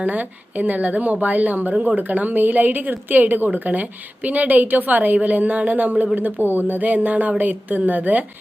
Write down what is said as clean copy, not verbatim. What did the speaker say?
എന്നുള്ളത്, മൊബൈൽ നമ്പറും കൊടുക്കണം. മെയിൽ ID കൃത്യമായിട്ട് കൊടുക്കണേ. പിന്നെ date of arrival, എന്നാണ് നമ്മൾ ഇവിടുന്ന് പോകുന്നത്, എന്നാണ് അവിടെ എത്തുന്നത്.